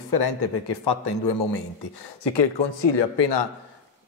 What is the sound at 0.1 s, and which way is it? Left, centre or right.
A man's voice, left.